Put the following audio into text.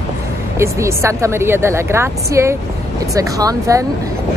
Is the Santa Maria delle Grazie. It's a convent.